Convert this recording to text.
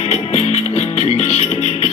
Peaches.